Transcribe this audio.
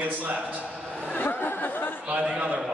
Get slapped by the other one.